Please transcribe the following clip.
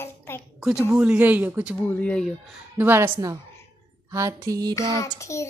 कुछ भूल गई हो, कुछ भूल गई हो, दोबारा सुनाओ। हाथी राजा। हाथी।